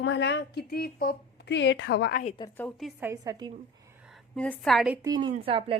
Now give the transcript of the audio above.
तुम्हाला किती puff create हवा आहे, तर 34 साईजसाठी म्हणजे 3.5 इंच आपल्याला.